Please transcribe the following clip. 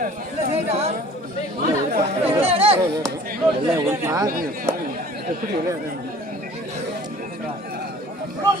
எப்படி விளையாடுறாங்க.